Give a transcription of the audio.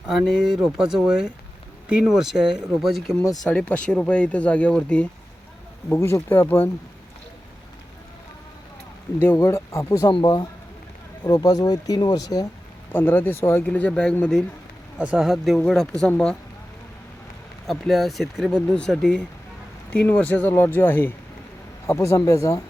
आणि रोपाचं वय 3 वर्ष आहे. रोपाची किंमत 550 रुपये इथं जाग्यावरती बघू शकतो आपण. देवगड हापूस आंबा, रोपाचं वय 3 वर्ष, 15 ते 16 किलोच्या बॅगमधील असा हा देवगड हापूस आंबा आपल्या शेतकरी बंधूंसाठी 3 वर्षाचा लॉट जो आहे हापूस आंब्याचा.